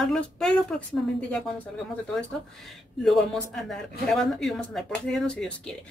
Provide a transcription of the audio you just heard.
Pero próximamente, ya cuando salgamos de todo esto, lo vamos a andar grabando y vamos a andar procediendo si Dios quiere.